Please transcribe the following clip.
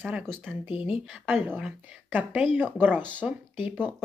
Sara Costantini. Allora, cappello grosso tipo.